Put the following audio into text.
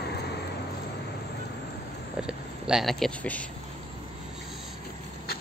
Lana catch fish.